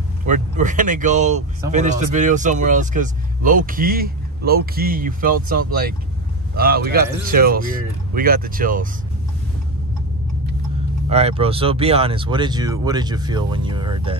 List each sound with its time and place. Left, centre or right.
0.3 s speech: right
11.1 s speech: centre